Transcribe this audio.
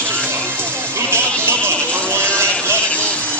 Who does so much for Warrior Athletics.